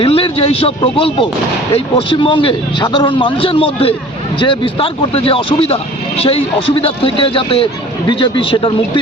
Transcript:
দিল্লির যেই সব প্রকল্প এই পশ্চিমবঙ্গে সাধারণ মানুষের মধ্যে যে বিস্তার করতে যে অসুবিধা, সেই অসুবিধার থেকে যাতে বিজেপি সেটার মুক্তি।